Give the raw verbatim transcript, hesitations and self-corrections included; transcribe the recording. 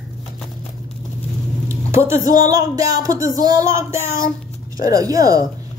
Put the zoo on lockdown. Put the zoo on lockdown. Straight up, yeah.